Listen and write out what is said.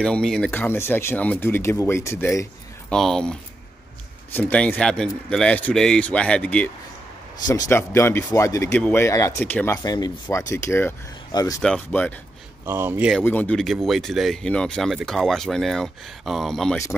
On me in the comment section. I'm gonna do the giveaway today. Some things happened the last 2 days where I had to get some stuff done before I did a giveaway. I gotta take care of my family before I take care of other stuff. But yeah, we're gonna do the giveaway today. You know what I'm saying? I'm at the car wash right now. I'm gonna explain.